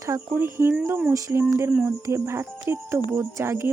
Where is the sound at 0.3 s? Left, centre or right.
Right.